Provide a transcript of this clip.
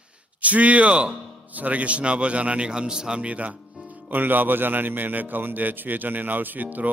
주여, 살아계신 아버지 하나님 감사합니다. 오늘도 아버지 하나님의 은혜 가운데 주의 전에 나올 수 있도록.